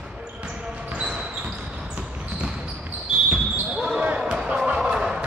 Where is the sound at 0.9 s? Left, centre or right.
Centre.